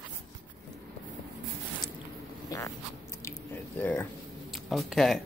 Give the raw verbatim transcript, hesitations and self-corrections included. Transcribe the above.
Right there. Okay.